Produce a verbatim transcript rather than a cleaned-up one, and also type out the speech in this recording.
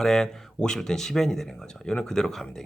팔 엔, 오십일 때는 십 엔이 되는 거죠. 얘는 그대로 가면 되겠네요.